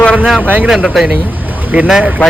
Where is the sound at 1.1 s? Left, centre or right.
Right.